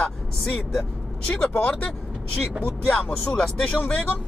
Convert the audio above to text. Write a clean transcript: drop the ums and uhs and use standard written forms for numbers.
Ceed 5 porte. Ci buttiamo sulla station wagon.